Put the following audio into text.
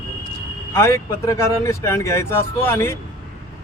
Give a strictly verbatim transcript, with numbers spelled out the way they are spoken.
हा एक पत्रकारांनी स्टँड घ्यायचा असतो आणि.